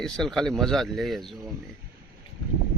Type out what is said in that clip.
Special ખાલી મજા જ લઈએ જો અમે.